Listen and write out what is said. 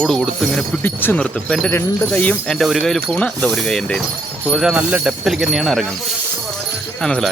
കൊടുത്ത് ഇങ്ങനെ പിടിച്ച് നിർത്തും. ഇപ്പം എന്റെ രണ്ട് കൈയും, എന്റെ ഒരു കയ്യിൽ ഫോണ്, ഇത് ഒരു കൈ എന്റെ. കുതിര നല്ല ഡെപ്തിലേക്ക് തന്നെയാണ് ഇറങ്ങുന്നത്. മനസ്സിലായി?